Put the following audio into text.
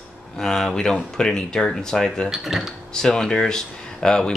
We don't put any dirt inside the cylinders. We